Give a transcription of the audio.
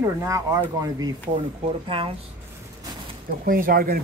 Now are going to be 4.25 pounds. The queens are going to